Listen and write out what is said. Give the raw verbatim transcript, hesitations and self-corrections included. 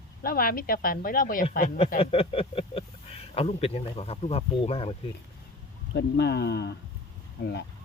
เราว่ามีแต่ฝันบ่เราบ่อยากฝันว่าซั่น เอาลุงเป็นยังไงก่อนครับคือว่าปูมาเมื่อคืน เพิ่นมาอันละ